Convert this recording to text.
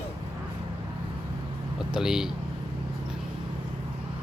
ลอตเตอรี่